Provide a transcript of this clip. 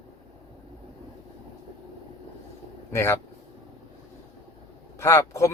นี่ครับ ภาพคม